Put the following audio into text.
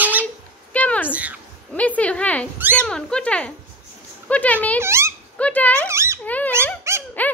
কেমন miss you? হ্যাঁ, কেমন? কোথায় কোথায় মিট কোথায়? হ্যাঁ।